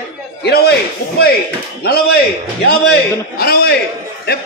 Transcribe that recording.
20, 30, 40, 50, 60, 70.